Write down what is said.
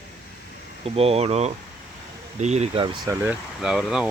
Kumbakonam degree ஆஃபீஸால். அவர் தான்.